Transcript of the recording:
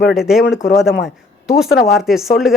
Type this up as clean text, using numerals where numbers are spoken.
உங்களுடைய தேவனுக்கு விரோதமாய் தூசண வார்த்தையை சொல்லுகிற.